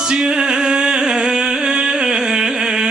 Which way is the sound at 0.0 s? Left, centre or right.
Centre.